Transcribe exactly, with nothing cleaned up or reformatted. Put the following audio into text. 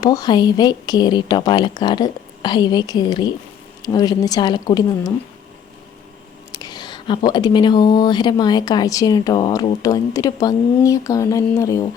അപ്പോൾ highway കയറിട്ടോ, Palakkad highway കയറി അവിടുന്ന് ചാലക്കുടി നിന്നും. അപ്പോൾ അതിമനോഹരമായ കാഴ്ചയാണ് കേട്ടോ. ആ റൂട്ട് എന്തൊരു ഭംഗിയാണ് കാണാനെന്നറിയോ.